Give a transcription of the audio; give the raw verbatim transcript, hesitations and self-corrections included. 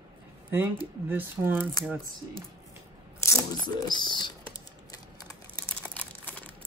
I think this one, here, let's see. What was this?